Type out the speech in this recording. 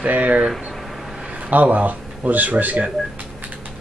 Stairs. Oh well, we'll just risk it.